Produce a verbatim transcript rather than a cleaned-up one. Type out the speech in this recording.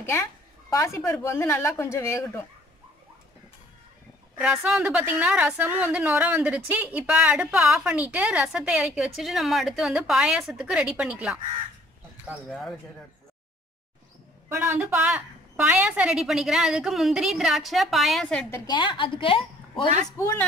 பாசிப்பருப்பு வந்து நல்லா கொஞ்சம் வேகட்டும். ரசம் வந்து பார்த்தீங்கன்னா ரசமும் வந்து நுர வந்துருச்சு. இப்போ அடுப்பை ஆஃப் பண்ணிட்டு ரசத்தை இறக்கி வச்சுட்டு நம்ம அடுத்து வந்து பாயாசத்துக்கு ரெடி பண்ணிக்கலாம். இப்போ நான் வந்து பா பாயாசம் ரெடி பண்ணிக்கிறேன். அதுக்கு முந்திரி திராட்சை பாயாசம் எடுத்திருக்கேன். அதுக்கு ஒரு ஸ்பூன்.